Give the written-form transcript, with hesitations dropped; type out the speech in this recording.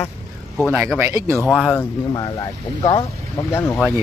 Khu này có vẻ ít người Hoa hơn nhưng mà lại cũng có bóng dáng người Hoa nhiều.